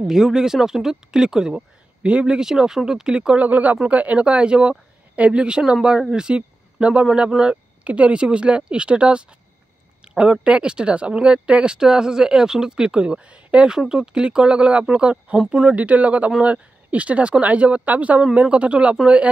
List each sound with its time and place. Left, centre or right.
0.0 s speech: centre
3.4 s speech: right
15.3 s speech: centre
15.7 s speech: right